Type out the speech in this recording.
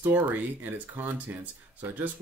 Story and its contents. So I just